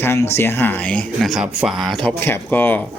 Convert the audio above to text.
ข้างเสียหายนะครับ ฝา top cap ก็